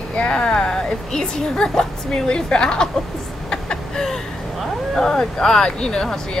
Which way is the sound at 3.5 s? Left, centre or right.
Centre.